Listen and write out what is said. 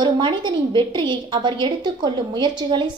ஒரு மனிதனின் வெற்றியை அவர் எடுத்துக்கொள்ளும் முயற்சிகளை.